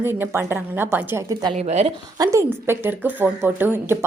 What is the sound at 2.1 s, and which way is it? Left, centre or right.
Speech, right.